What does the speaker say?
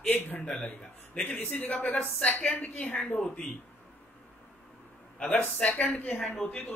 1 घंटा लगेगा। लेकिन इसी जगह पे अगर सेकंड की हैंड होती, अगर सेकंड की हैंड होती तो।